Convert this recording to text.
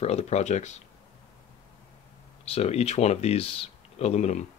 for other projects. So each one of these aluminum